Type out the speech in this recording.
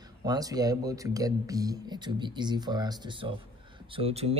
Once we are able to get B, it will be easy for us to solve. So to